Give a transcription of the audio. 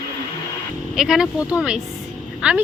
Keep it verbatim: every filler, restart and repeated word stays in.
এখানে প্রথম এসছি আমি।